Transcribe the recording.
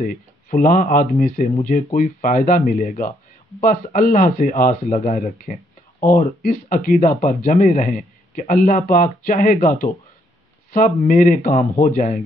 से, फलां आदमी से मुझे कोई फ़ायदा मिलेगा। बस अल्लाह से आस लगाए रखें और इस अकीदा पर जमे रहें कि अल्लाह पाक चाहेगा तो सब मेरे काम हो जाएंगे।